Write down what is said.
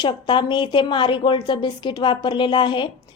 शकता, मी इथे मारीगोल्डचं बिस्किट वापरलेलं आहे.